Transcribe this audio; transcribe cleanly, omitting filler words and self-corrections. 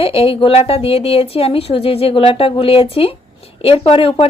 এই গোলাটা দিয়ে দিয়েছি আমি, সুজির যে গোলাটা গুলিয়েছি। এরপরে উপর